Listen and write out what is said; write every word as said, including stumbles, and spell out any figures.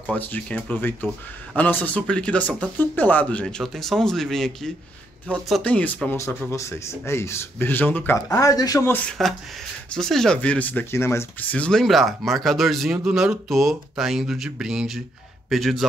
Pacotes de quem aproveitou a nossa super liquidação. Tá tudo pelado, gente. Eu tenho só uns livrinhos aqui. Só, só tem isso pra mostrar pra vocês. É isso. Beijão do Cap. Ah, deixa eu mostrar. Se vocês já viram isso daqui, né? Mas preciso lembrar. Marcadorzinho do Naruto tá indo de brinde. Pedidos